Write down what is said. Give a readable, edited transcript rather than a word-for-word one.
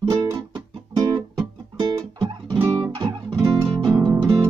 (no speech)